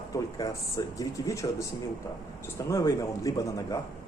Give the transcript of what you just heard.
Только с 9 вечера до 7 утра. Все остальное время он либо на ногах,